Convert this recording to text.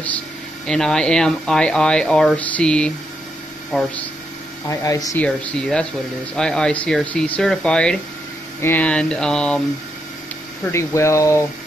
And I am IICRC, that's what it is, IICRC certified, and pretty well